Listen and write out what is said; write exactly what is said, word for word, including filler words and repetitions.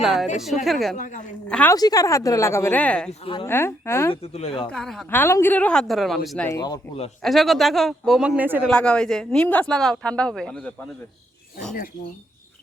না, এটা সুখের গান। হাউসি কার হাত ধরে লাগাবে রে? হ্যাঁ হ্যাঁ, আলমগীরেরও হাত ধরার মানুষ নাই। আবার ফুল আসছে। এসব দেখো, বৌমাকে নিয়ে সেটা লাগাও, এই যে নিম গাছ লাগাও, ঠান্ডা হবে। পানি দে, পানি দে।